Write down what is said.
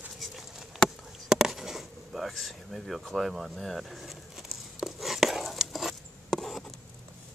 Box, maybe you'll climb on that.